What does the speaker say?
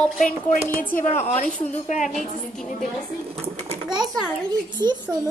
Open করে নিয়েছি, এবার অনেক সুন্দর করে আমি স্কিনে দেবো। গাইস, আমি দিচ্ছি।